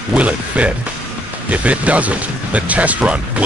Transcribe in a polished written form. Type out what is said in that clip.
Will it fit? If it doesn't, the test run will